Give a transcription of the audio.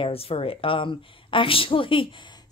For it. Actually,